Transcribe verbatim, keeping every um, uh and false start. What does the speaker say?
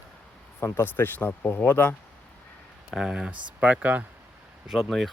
Фантастична погода, е, спека, жодної.